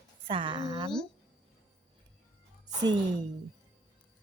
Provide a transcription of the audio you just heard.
3 4.